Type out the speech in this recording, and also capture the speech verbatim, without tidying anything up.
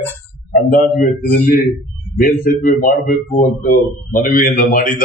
ಅಂದಾಜು ವೆಚ್ಚದಲ್ಲಿ ಮೇಲ್ಸೇತುವೆ ಮಾಡಬೇಕು ಅಂತ ಮನವಿಯನ್ನ ಮಾಡಿದ್ದಾರೆ.